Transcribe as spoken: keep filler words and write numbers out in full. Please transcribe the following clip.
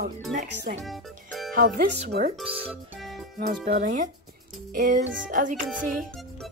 Next thing, how this works, when I was building it, is, as you can see,